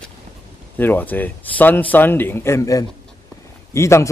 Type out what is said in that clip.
这偌济？330 mm，伊当。